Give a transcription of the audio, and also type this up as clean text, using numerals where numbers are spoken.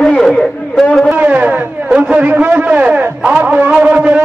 लिए तो उनसे रिक्वेस्ट है आप वहां पर चले।